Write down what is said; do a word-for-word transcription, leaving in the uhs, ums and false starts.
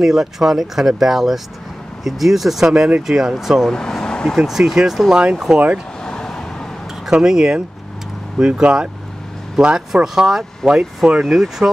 Electronic kind of ballast. It uses some energy on its own. You can see here's the line cord coming in. We've got black for hot, white for neutral.